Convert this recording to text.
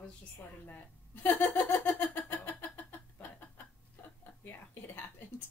Was just letting that go. But yeah. It happened.